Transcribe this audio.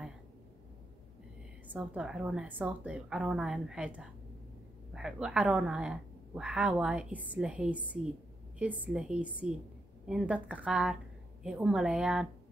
Sababta ay u caroonayaan maxay tahay? Waxay u caroonayaan waxaa waaye isla haysiin in dadka qaar ay u maleeyaan.